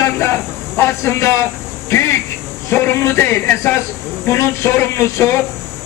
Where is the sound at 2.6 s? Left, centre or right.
Left.